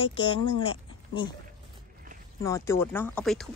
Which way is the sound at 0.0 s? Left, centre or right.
Centre.